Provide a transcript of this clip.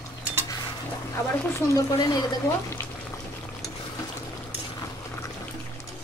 আবার খুব সুন্দর করে নেড়ে দেবো।